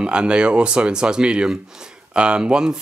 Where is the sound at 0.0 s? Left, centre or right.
Right.